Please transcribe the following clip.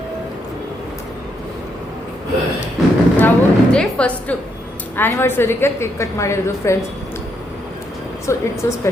ನಾವು ಇದೇ first ಆ್ಯನಿವರ್ಸರಿಗೆ cake cut ಮಾಡಿರೋದು friends. So it's so special.